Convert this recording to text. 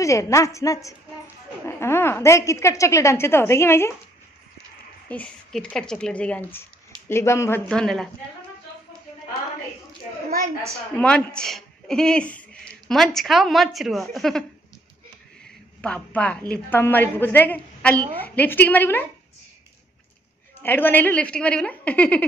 ଯେ ନାଚ ନାଚ। ହଁ, ଦେଖ, କିଟକାଟ ଚକୋଲେଟ୍ ଆଣିଛି ତ, ଦେଖି ମାଇଜି। ଇସ୍, କିଟକାଟ ଚକୋଲେଟ୍ ଯାଇକି ଆଣିଛି। ଲିବାମ ଧନେଲା। ମଞ୍ଚ। ଇସ୍, ମଞ୍ଚ ଖାଅ, ମଞ୍ଚ ରୁହ। ବାବା, ଲିପବାମ୍ ମାରି ପକଉଛି ଦେଖ। ଆଉ ଲିପଷ୍ଟିକ୍ ମାରିବୁ ନା? ଏଆଡ଼କୁ ଅନେଇଲୁ, ଲିପଷ୍ଟିକ୍ ମାରିବୁ ନା?